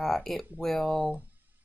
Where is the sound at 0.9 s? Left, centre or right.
Right.